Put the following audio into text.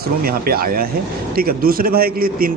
Room यहाँ पे आया है, ठीक है। दूसरे भाई के लिए 3।